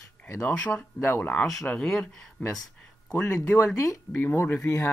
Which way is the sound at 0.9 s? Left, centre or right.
Left.